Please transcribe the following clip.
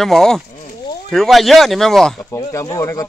แม่นบ่ ถือว่าเยอะนี่แม่นบ่ กระป๋องจัมโบ้นี่ก็